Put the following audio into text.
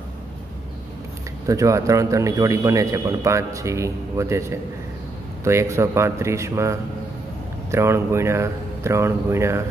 તો જો આ ત્રણ ત્રણની જોડી બને છે પણ 5 છે એ વધે છે. તો 135માં 3 ગુણ્યા 3 ગુણ્યા.